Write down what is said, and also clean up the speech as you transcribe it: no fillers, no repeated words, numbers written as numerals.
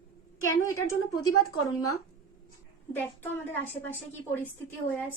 কেন এটার জন্য প্রতিবাদ করনি মা? দেখ তো আমাদের আশেপাশে কি পরিস্থিতি হয়ে আছে।